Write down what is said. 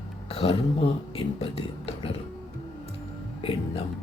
கர்மா என்பது தொடரும். எண்ணம்.